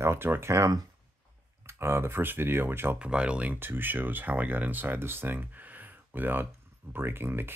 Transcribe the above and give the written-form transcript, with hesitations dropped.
Outdoor cam. The first video, which I'll provide a link to, shows how I got inside this thing without breaking the